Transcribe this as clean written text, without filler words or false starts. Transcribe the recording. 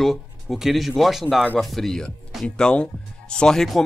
Porque eles gostam da água fria. Então, só recomendo.